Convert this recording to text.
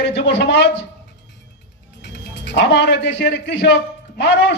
যুব সমাজ, আমার দেশের কৃষক মানুষ।